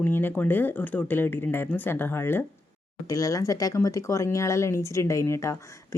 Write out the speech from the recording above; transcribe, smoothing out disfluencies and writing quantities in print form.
തുണീനെ കൊണ്ട് ഒരു തൊട്ടിൽ കെട്ടിയിട്ടുണ്ടായിരുന്നു സെൻട്രൽ ഹാളിൽ. തൊട്ടിലെല്ലാം സെറ്റാക്കുമ്പോഴത്തേക്ക് ഉറങ്ങിയ ആളെല്ലാം എണീച്ചിട്ടുണ്ടായിന് കേട്ടോ.